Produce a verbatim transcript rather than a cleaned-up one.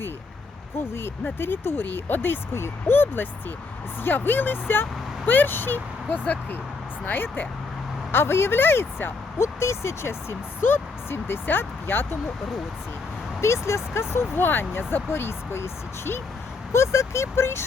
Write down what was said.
Коли на території Одеської області з'явилися перші козаки? Знаєте? А виявляється, у тисяча сімсот сімдесят п'ятому році після скасування Запорізької січі козаки прийшли.